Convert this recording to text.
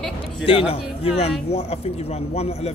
Dina, you ran one, I think you ran 1:11.